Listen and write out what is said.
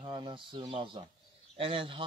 Cihana sığmazam. Enel.